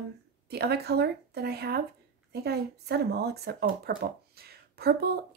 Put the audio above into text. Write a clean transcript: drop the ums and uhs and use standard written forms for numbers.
The other color that I have, I think I said them all except, oh, purple. Purple.